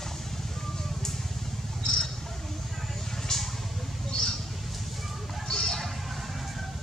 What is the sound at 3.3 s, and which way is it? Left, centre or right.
Vehicle, centre.